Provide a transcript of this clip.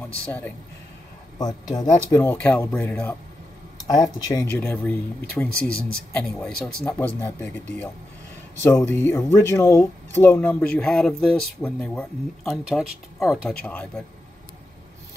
Setting. But that's been all calibrated up. I have to change it every between seasons anyway, so it's not wasn't that big a deal. So the original flow numbers you had of this when they were untouched are a touch high, but.